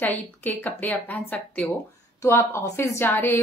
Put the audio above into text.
Type के कपड़े आप पहन सकते हो। तो आप ऑफिस जा रहे